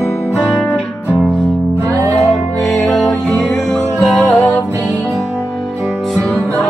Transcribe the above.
But will you love me tomorrow?